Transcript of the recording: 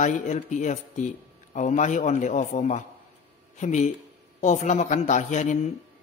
LPF tih a awm a, hi on leh off a awm a. Hemi off lama kan dah hianin.